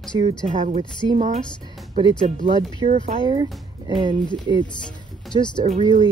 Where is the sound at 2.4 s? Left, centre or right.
Right.